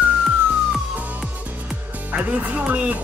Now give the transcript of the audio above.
Attenzione.